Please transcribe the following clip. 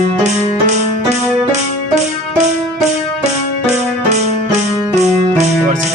এবার।